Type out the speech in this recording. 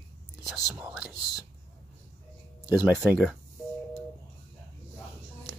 That's how small it is. There's my finger.